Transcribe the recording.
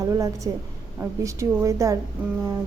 ভালো লাগছে। আর বৃষ্টি ওয়েদার।